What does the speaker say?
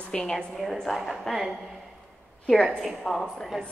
Being as new as I have been here at St. Paul's, it has